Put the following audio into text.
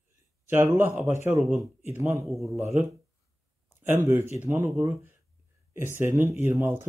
Carullah Abakarovun idman uğurları, ən böyük idman uğuru SSR-nin 26